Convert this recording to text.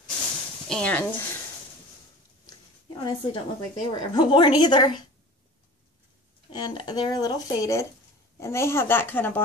And they honestly don't look like they were ever worn either. And they're a little faded. And they have that kind of